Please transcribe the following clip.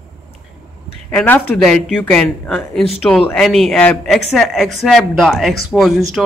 And after that you can install any app except the Xposed.